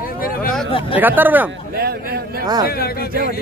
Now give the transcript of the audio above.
71 रुपये। हाँ।